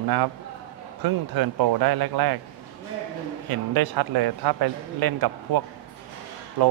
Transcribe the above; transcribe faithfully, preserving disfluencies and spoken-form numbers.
นะครับ เพิ่ง turn pro ได้แรก ๆ เห็นได้ชัดเลยถ้าไปเล่นกับพวก โปร